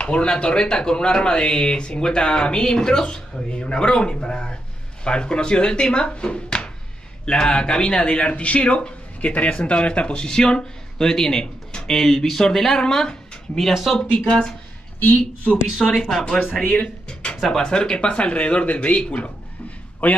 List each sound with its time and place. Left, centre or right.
0.0 s speech: left
8.3 s speech: left
15.0 s speech: left
15.8 s speech: centre
16.7 s speech: left